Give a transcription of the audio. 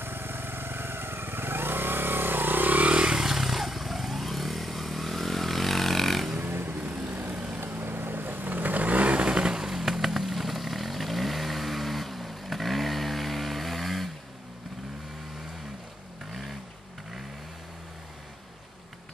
(no speech)